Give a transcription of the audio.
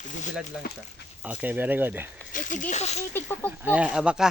Ibibilad lang siya. Okay, very good. Sige ko, tigpupugpok. Ayan, abaka.